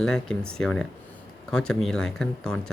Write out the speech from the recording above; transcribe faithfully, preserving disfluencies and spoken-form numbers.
แร่กิมเซียวเนี่ย เขาจะมีหลายขั้นตอน